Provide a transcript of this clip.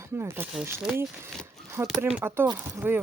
Ну і так вийшло. І а то ви.